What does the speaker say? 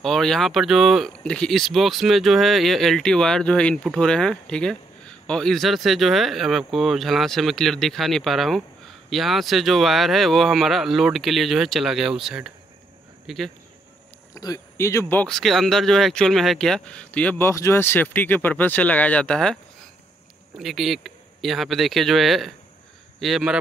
और यहाँ पर जो देखिए इस बॉक्स में जो है ये LT wire जो है इनपुट हो रहे हैं, ठीक है। और इधर से जो है अब आपको झलना से मैं क्लियर दिखा नहीं पा रहा हूँ, यहाँ से जो वायर है वो हमारा लोड के लिए जो है चला गया उस साइड, ठीक है। तो ये जो बॉक्स के अंदर जो है एक्चुअल में है क्या, तो ये बॉक्स जो है सेफ्टी के पर्पज़ से लगाया जाता है। एक यहाँ पे देखिए जो है ये हमारा।